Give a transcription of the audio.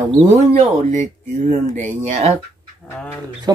Nguño le tirun de ñak.